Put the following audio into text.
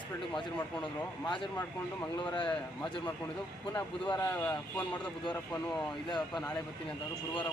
ಹಾಸ್ಪಿಟ್ಲಿಗೆ ಮಾಜೂರು ಮಾಡ್ಕೊಂಡೋದ್ರು. ಮಾಜೂರು ಮಾಡಿಕೊಂಡು ಮಂಗಳವಾರ ಮಾಜೂರು ಮಾಡ್ಕೊಂಡಿದ್ದು. ಪುನಃ ಬುಧವಾರ ಫೋನ್ ಮಾಡಿದೆ. ಬುಧವಾರ ಫೋನು ಇಲ್ಲಪ್ಪ, ನಾಳೆ ಬರ್ತೀನಿ ಅಂತಂದ್ರು. ಗುರುವಾರ.